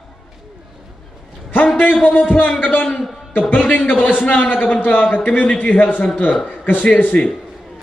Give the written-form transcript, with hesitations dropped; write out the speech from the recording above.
Hangtei hapoh Mawphlang ka don ka building kaba la shna na ka bynta ka Community Health Center, ka CHC.